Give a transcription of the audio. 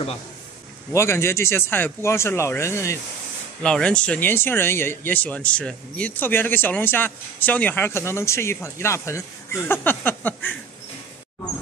是吧？我感觉这些菜不光是老人吃，年轻人也喜欢吃。你特别这个小龙虾，小女孩可能能吃一大盆。对。